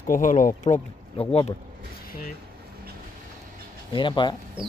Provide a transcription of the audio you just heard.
Cojo los plop, los whoppers. Sí. Miren para allá.